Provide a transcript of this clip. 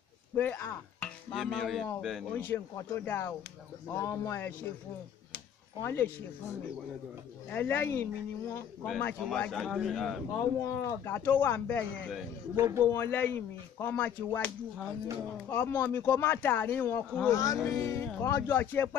Pé à màmá wọn ò ń ṣe nǹkan tó dáa o, ọmọ ẹ̀ ṣe fún un, kàn lè ṣe fún mi. Ẹlẹ́yìn mi ni wọ́n, kàn má ṣe wájú. Àwọn ọ̀gá tó wà ń bẹ̀ yẹn, gbogbo wọn lẹ́yìn mi, kàn má ṣe wájú. Ọmọ mi kò má tààrí wọn kúrò, kàn jọ ṣe.